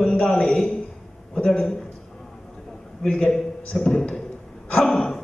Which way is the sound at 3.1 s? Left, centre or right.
Centre.